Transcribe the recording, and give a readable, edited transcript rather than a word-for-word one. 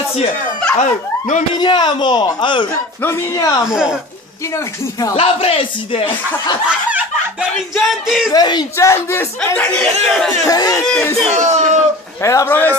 Grazie. Allora, nominiamo Chi nominiamo? La preside De Vincentis De Vincentis e De Nittis e la professoressa.